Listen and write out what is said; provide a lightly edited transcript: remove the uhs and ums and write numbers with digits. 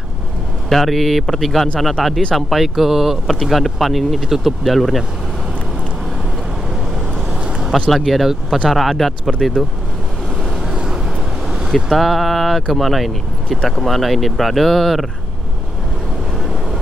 Dari pertigaan sana tadi sampai ke pertigaan depan ini ditutup jalurnya. Pas lagi ada upacara adat seperti itu. Kita kemana ini? Kita kemana ini, brother?